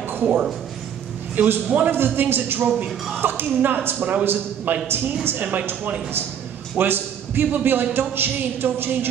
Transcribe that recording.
Core. It was one of the things that drove me fucking nuts when I was in my teens and my 20s, was people would be like, don't change, don't change.